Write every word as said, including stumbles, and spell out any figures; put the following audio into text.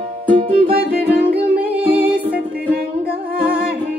बदरंग में सतरंगा है।